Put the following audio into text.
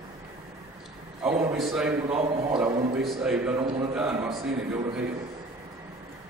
I want to be saved with all my heart. I want to be saved. I don't want to die in my sin and go to hell.